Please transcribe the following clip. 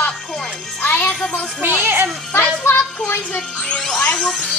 Coins. I have the most coins. Me and If I swap coins with you, I will be.